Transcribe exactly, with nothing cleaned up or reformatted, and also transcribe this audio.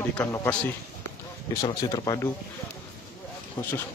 Jadikan lokasi isolasi terpadu khusus.